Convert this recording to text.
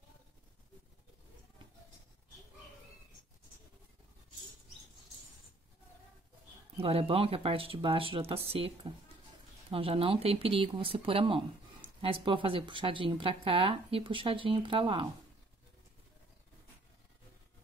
Agora é bom que a parte de baixo já tá seca, então já não tem perigo você pôr a mão. Aí você pode fazer puxadinho pra cá e puxadinho pra lá, ó.